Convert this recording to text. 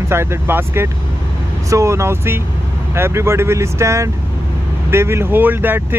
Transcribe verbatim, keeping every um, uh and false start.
Inside that basket. So now see, everybody will stand, they will hold that thing.